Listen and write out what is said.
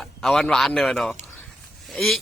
เอาหวานๆ เด้อเนาะ อี